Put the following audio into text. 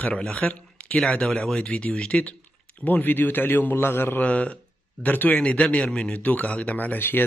خير وعلى خير، كي العادة والعوايد فيديو جديد. Bon، الفيديو تاع اليوم والله غير درتو يعني dernière minute، دوكا هكذا مع العشية.